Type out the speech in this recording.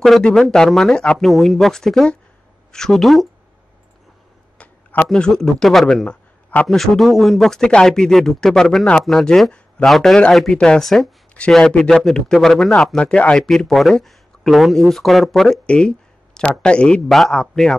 করে দিবেন, তার মানে আপনি উইনবক্স থেকে শুধু আপনি ঢুকতে পারবেন না, আপনি শুধু উইনবক্স থেকে আইপি দিয়ে ঢুকতে পারবেন না, আপনার যে রাউটারের আইপিটা আছে সেই আইপি দিয়ে আপনি ঢুকতে পারবেন না। আপনাকে আইপির পরে ক্লোন ইউজ করার পরে এই 4টা 8 বা আপনি